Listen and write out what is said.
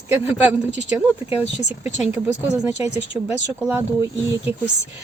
Напевно, чи що, ну таке от щось як печеньке. Обов'язково зазначається, що без шоколаду і якихось.